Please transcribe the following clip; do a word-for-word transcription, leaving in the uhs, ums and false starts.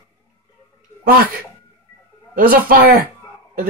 Fuck! There's a fire!